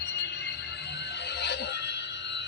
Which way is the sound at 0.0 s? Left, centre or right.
Left.